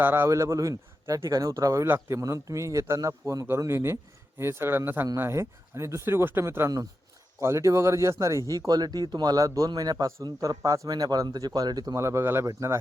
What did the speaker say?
चारा अवेलेबल होईल त्या ठिकाणी उतरावावी लागते. म्हणून तुम्ही येताना फोन करून येणे हे सगळ्यांना सांगणं आहे. आणि दुसरी गोष्ट मित्रांनो, क्वालिटी वगैरे जी असणार आहे, ही क्वालिटी तुम्हाला 2 महिन्यापासून तर 5 महिन्यापर्यंतची क्वालिटी तुम्हाला बघायला भेटणार आहे.